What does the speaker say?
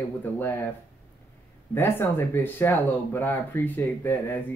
With a laugh, "That sounds a bit shallow, but I appreciate that," as he